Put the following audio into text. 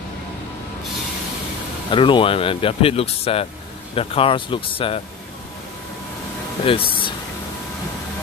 I don't know why, man. Their pit looks sad. Their cars look sad. It's...